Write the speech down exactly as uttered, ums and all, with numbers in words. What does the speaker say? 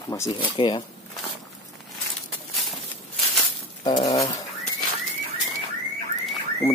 Masih oke ya. Uh,